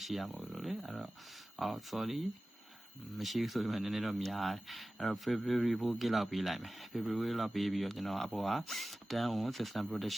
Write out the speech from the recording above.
ရှိရမှာလို့လေ။အဲ့တော့အော် sorry မရှိဆိုရင်နည်းနည်းတော့များတယ်အဲ့တော့ 54K လောက်ပေးလိုက်မယ်။ 54 လောက်ပေးပြီးတော့ကျွန်တော်အပေါ်က turn on system protection။